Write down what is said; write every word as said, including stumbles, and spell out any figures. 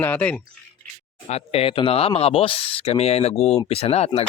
Natin. At eto na nga mga boss, kami ay nag-uumpisa na at nag